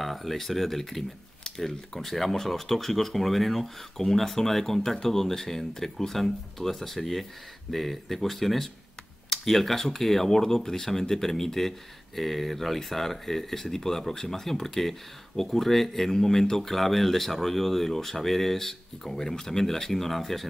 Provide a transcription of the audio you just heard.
La historia del crimen. Consideramos a los tóxicos como el veneno como una zona de contacto donde se entrecruzan toda esta serie de cuestiones, y el caso que abordo precisamente permite realizar este tipo de aproximación, porque ocurre en un momento clave en el desarrollo de los saberes y, como veremos también, de las ignorancias.